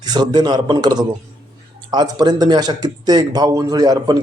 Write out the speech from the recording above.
ती श्रद्धेनं अर्पण करत होतो. आजपर्यंत मी अशा कित्येक भावओंजळी अर्पण.